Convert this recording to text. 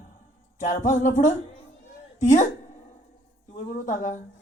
चार पाच लफड ती बरोबर होता का?